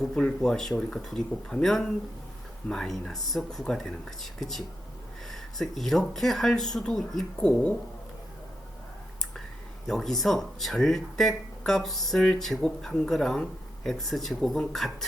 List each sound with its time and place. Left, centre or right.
0.0 s speech: centre
9.8 s speech: centre